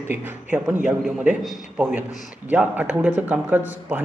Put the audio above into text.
हे आपण या व्हिडिओमध्ये पाहूयात. या आठवड्याचं कामकाज पाहण्या.